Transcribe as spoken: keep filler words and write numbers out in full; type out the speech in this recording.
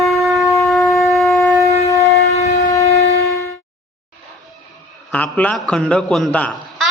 आपला खंड कोणता?